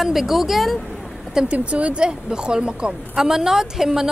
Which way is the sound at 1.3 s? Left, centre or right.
Right.